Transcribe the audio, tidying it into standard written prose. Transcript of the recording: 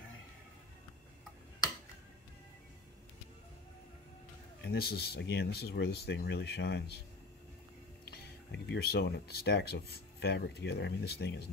And this is, again, this is where this thing really shines. Like if you're sewing stacks of fabric together, I mean, this thing is